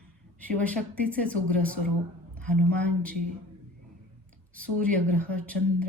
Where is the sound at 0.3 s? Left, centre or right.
Centre.